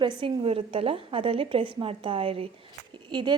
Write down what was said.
Pressing ಇರುತ್ತಲ್ಲ, ಅದರಲ್ಲಿ press ಮಾಡ್ತಾಯಿರಿ. ಇದೇ.